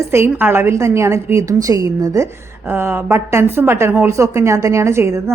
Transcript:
Same അളവിൽ തന്നെയാണ് ഇതും ചെയ്യുന്നത്. ബട്ടൺസും ബട്ടൺ ഹോൾസും ഒക്കെ ഞാൻ തന്നെയാണ് ചെയ്തത്.